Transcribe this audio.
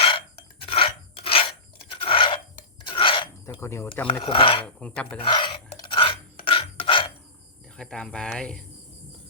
ถ้าข้าวเหนียวจำในคงได้คงจำไปแล้ว เดี๋ยวค่อยตามไป